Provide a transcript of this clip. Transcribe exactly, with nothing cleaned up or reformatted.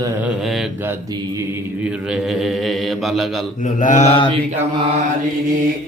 গাদিরে বালাগাল লুলা বিকামালিহি।